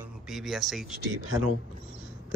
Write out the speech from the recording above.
BBSHD pedal.